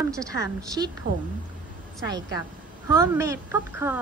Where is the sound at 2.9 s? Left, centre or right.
Centre.